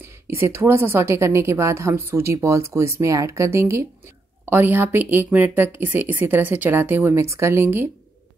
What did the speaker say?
इसे थोड़ा सा सौटे करने के बाद हम सूजी बॉल्स को इसमें ऐड कर देंगे और यहाँ पे 1 मिनट तक इसे इसी तरह से चलाते हुए मिक्स कर लेंगे।